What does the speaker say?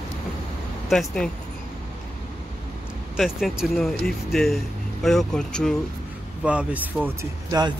Testing to know if the oil control valve is faulty. That's